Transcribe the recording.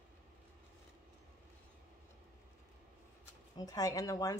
Okay, and the ones